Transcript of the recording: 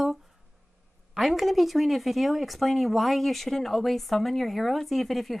I'm going to be doing a video explaining why you shouldn't always summon your heroes even if you